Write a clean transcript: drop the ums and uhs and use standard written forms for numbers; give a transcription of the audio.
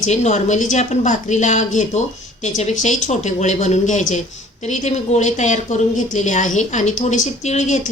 Normally जे आपण भाकरीला घेतो त्याच्यापेक्षाही छोटे गोळे बनवून घ्यायचे. तर इथे मी गोळे तयार करून घेतलेले आहे आणि थोडेसे तीळ घेतले.